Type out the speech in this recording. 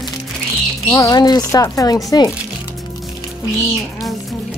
When did you start feeling sick?